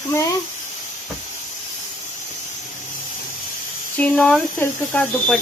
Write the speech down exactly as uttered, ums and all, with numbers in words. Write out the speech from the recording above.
में chinon silk का दुपट्टा।